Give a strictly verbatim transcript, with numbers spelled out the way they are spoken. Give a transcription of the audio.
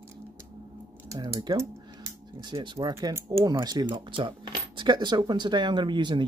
There we go. So you can see it's working, all nicely locked up. To get this open today, I'm going to be using the